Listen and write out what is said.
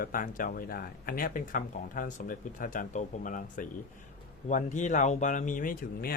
ต้านเจ้าไม่ได้ อันนี้เป็นคำของท่านสมเด็จพุทธาจารย์โตพรหมรังสี วันที่เราบารมีไม่ถึงเนี่ย